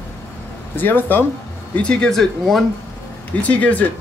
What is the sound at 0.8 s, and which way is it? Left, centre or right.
Speech, left.